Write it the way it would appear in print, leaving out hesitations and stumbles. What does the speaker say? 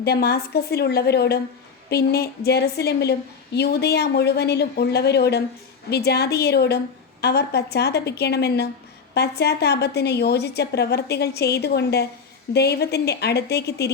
ദമാസ്കസിലുള്ളവരോടും പിന്നെ ജെറുസലേമിലും യൂദയാ മുഴുവനിലും ഉള്ളവരോടും വിജാതീയരോടും അവർ പശ്ചാത്തപിക്കണമെന്നും പശ്ചാത്താപത്തിന് യോജിച്ച പ്രവൃത്തികൾ ചെയ്തുകൊണ്ട് ദൈവത്തിന്റെ അടുത്തേക്ക്.